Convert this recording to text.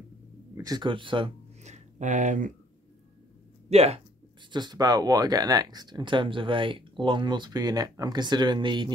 which is good. So yeah, it's just about what I get next in terms of a long multiple unit. I'm considering the